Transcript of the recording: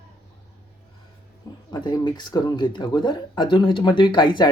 आता हे मिक्स करून घेते अगोदर. अजून ह्याच्यामध्ये मी काहीच ॲड.